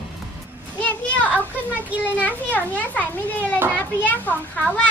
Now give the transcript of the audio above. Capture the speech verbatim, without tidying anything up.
เนี่ยพี่โอเอาขึ้นมากินเลยนะ พี่โอเนี่ยใส่ไม่ดีเลยนะ ไปแย่งของเขาอะ